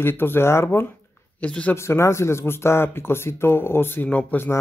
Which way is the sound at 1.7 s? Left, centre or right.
Left.